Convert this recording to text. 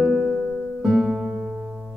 (no speech)